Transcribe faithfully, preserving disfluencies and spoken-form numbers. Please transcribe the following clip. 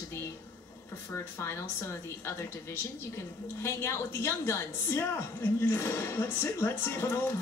To the preferred final, some of the other divisions, you can hang out with the young guns. Yeah, and you know, let's see, let's see if an old.